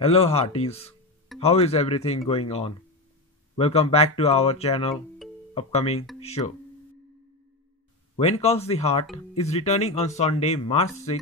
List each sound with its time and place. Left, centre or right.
0.0 s speech: centre
8.2 s speech: centre